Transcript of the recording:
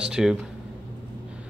Tube.